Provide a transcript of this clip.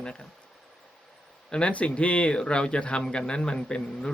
นะครับ ดังนั้นสิ่งที่เราจะทำกันนั้นมันเป็น